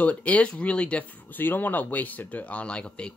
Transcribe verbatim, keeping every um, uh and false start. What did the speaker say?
So it is really difficult. So you don't want to waste it on like a fake.